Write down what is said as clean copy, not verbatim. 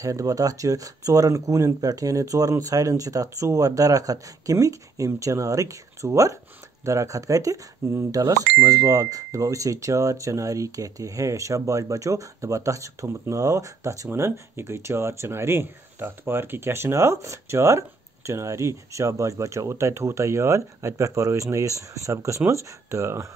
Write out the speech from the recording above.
دَپان تَتھ چھِ ژورَن کوٗنٮ۪ن پٮ۪ٹھ، یعنی ژورَن سایڈَن چھِ تَتھ ژور درخت۔ کَمِکۍ؟ اَمہِ چنارٕکۍ ژور درخت۔ کَتہِ؟ ڈلس منٛز باغ۔ دَپان اسے چار چناری کہتے ہیں۔ شاباش بچو، دَپان تَتھ چھُکھ تھوٚمُت ناو، تَتھ چھِ وَنان یہِ گٔے چار چناری۔ تَتھ پارکہِ کیٛاہ چھُ ناو؟ چار چناری۔ شاباش بچو، اوٚتام تھوٚوُ تۄہہِ یاد، اَتہِ پٮ۪ٹھ پَرو أسۍ نٔیِس سبقَس منٛز۔ تہٕ۔